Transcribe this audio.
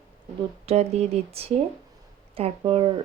দুধটা দিয়ে দিচ্ছি। তারপর।